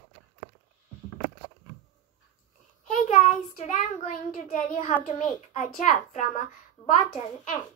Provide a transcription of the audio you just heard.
Hey guys, today I'm going to tell you how to make a jug from a bottle and